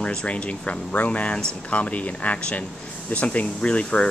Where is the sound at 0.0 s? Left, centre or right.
Left.